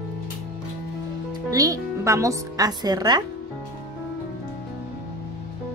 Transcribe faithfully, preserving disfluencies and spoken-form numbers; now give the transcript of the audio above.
Y vamos a cerrar.